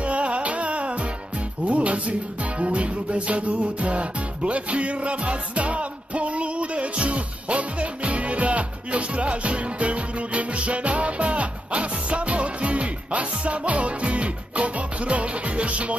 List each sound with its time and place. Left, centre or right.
0.0 s music: right